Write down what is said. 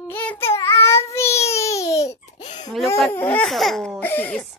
Get Look at Risa, oh. She is